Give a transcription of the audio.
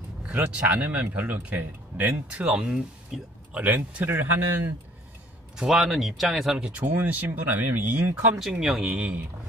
그렇지 않으면 별로 이렇게 렌트를 하는 구하는 입장에서는 이렇게 좋은 신분은, 왜냐면 income 증명이.